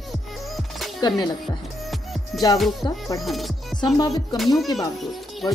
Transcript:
करने लगता है। जागरूकता बढ़ाना। संभावित कमियों के बावजूद।